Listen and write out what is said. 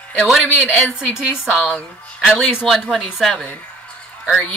It wouldn't be an NCT song, at least 127. Or